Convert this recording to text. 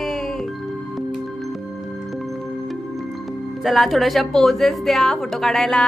चला, थोड्याशा पोजेस द्या फोटो काढायला.